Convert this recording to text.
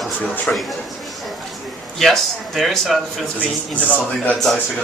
Battlefield 3? Yes, there is a Battlefield 3 in Is this something that DICE are going